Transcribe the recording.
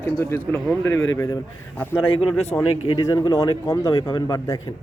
কিন্তু ড্রেসগুলো home delivery পেয়ে যাবেন। আপনারা এগুলো ড্রেস অনেক, এই ডিজাইনগুলো অনেক কম দামে পাবেন। বাট দেখেন।